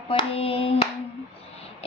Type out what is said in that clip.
પડે.